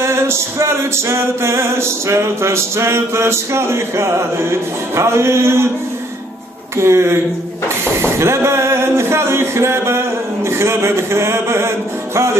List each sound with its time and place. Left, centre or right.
0.0 s music: right
6.8 s music: right
8.0 s a sound: right
10.6 s music: right